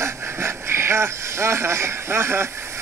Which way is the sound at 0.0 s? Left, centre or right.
Right.